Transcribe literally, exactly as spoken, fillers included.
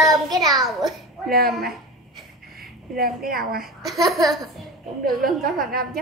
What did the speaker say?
Lơm cái đầu. Lơm à? Lơm cái đầu à? Cũng được luôn, có phần âm.